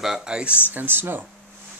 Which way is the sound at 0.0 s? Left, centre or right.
Centre.